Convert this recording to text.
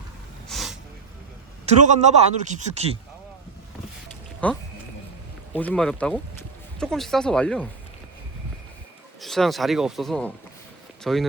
들어갔나봐, 안으로 깊숙이. 어? 오줌 마렵다고? 조금씩 싸서 말려. 주차장 자리가 없어서 저희는.